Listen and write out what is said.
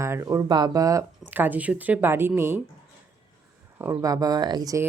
আর ওর বাবা কাজের সূত্রে বাড়ি নেই, ওর বাবা এক জায়গায়।